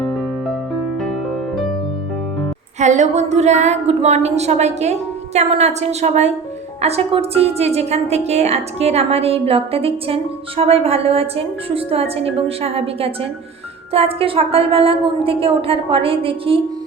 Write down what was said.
Hello বন্ধুরা, good morning সবাইকে। কেমন আছেন সবাই? আশা করছি যে যেখান থেকে আজকের আমার এই ব্লগটা দেখছেন সবাই ভালো আছেন, সুস্থ আছেন এবং স্বাভাবিক আছেন। তো আজকে সকালবেলা ঘুম থেকে ওঠার পরেই দেখি